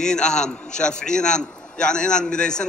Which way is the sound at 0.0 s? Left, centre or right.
Centre.